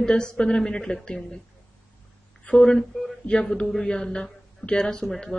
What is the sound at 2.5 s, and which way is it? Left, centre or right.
Speech, centre.